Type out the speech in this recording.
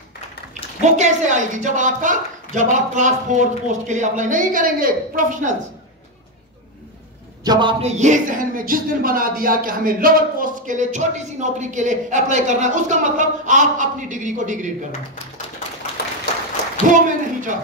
वो कैसे आएगी? जब आप class 4 post के लिए अप्लाई नहीं करेंगे प्रोफेशनल्स। जब आपने ये जहन में जिस दिन बना दिया कि हमें लोअर पोस्ट के लिए, छोटी सी नौकरी के लिए अप्लाई करना है, उसका मतलब आप अपनी डिग्री को डिग्रेड कर रहे हैं। वो मैं नहीं चाहता।